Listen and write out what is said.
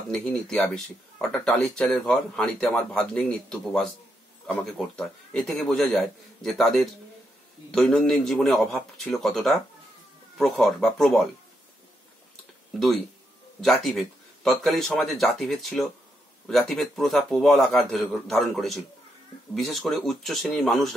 নেহি নীতি আবেশে, অর্থাৎ টালির চালের ঘর, হাঁড়িতে আমার ভাত নেই, নিত্য উপবাস আমাকে করতে হয়। এ থেকে বোঝা যায় যে তাদের দৈনন্দিন জীবনে অভাব ছিল কতটা প্রখর বা প্রবল। 2, জাতিভেদ। তৎকালীন সমাজে জাতিভেদ ছিল, জাতিভেদ প্রথা প্রবল আকার ধারণ করেছিল। বিশেষ করে উচ্চ শ্রেণীর মানুষ।